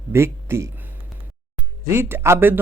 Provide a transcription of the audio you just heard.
ব্যক্তি। রিট আবেদন।